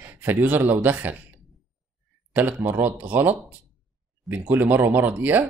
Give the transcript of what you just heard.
فال user لو دخل 3 مرات غلط بين كل مرة ومرة دقيقة.